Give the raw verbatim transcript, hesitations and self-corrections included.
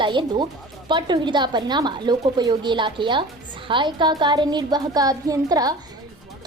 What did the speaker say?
ಎಂದು ಪಟ್ಟು ಹಿಡಿದ ಪರಿಣಾಮ ಲೋಕೋಪಯೋಗಿ ಇಲಾಖೆಯ ಸಹಾಯಕ ಕಾರ್ಯನಿರ್ವಾಹಕ ಅಭಿಯಂತರ.